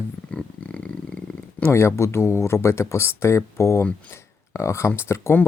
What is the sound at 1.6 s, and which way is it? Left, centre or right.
Speech, left.